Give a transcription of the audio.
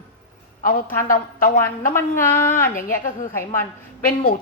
เอาทานตะวันน้ำมันงาอย่างเงี้ยก็คือไขมันเป็นหมู่